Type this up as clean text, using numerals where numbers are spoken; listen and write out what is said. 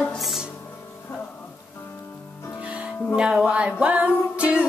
No, I won't do.